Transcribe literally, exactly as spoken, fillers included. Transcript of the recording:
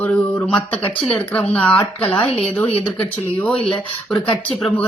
ஒரு ஒரு மத்த கட்சியில இருக்கிறவங்க ஆட்களா, இல்ல ஏதோ எதிர்கட்சியிலயோ இல்ல ஒரு கட்சி பிரமுகர்.